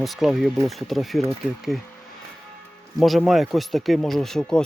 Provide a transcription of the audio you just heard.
Склав її було сфотографувати який. Може, має якось такий, може, у когось.